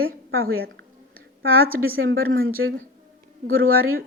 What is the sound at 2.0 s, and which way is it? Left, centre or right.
Speech, right.